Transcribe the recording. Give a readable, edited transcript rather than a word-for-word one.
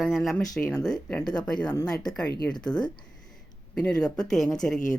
ഞാനെല്ലാം മെഷർ ചെയ്യണത്. 2 കപ്പ് അരി നന്നായിട്ട് കഴുകിയെടുത്തത്, പിന്നെ 1 കപ്പ് തേങ്ങ ചിരകിയത്.